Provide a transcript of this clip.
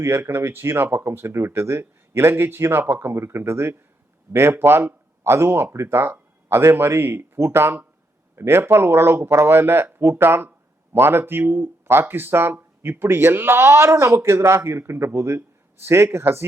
ஏற்கனவே சீனா பக்கம் சென்று விட்டது, இலங்கை சீனா பக்கம் இருக்கின்றது, நேபாள் அதுவும் அப்படித்தான். அதே மாதிரி பூட்டான், நேபாள் ஓரளவுக்கு பரவாயில்ல, பூட்டான், மாலத்தீவு, பாகிஸ்தான், இப்படி எல்லாரும் நமக்கு எதிராக இருக்கின்ற போது ஷேக்.